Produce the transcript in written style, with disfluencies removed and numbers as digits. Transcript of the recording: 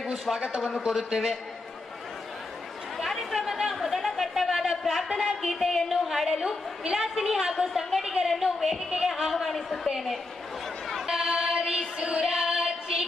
ಸ್ವಾಗತವನ್ನು ಕೋರುತ್ತೇವೆ. ಕಾರ್ಯಕ್ರಮದ ಮೊದಲ ಘಟ್ಟವಾದ ಪ್ರಾರ್ಥನಾ ಗೀತೆಯನ್ನು ಹಾಡಲು ವಿಲಾಸಿನಿ ಹಾಗೂ ಸಂಗಡಿಗರನ್ನು ವೇದಿಕೆಗೆ ಆಹ್ವಾನಿಸುತ್ತೇನೆ.